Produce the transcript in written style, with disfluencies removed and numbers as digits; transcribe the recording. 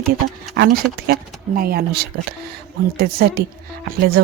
तिथं आणू शकते का? नाही आणू शकत. मग त्याच्यासाठी आपल्या जवळ.